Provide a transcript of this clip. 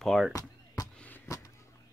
Part.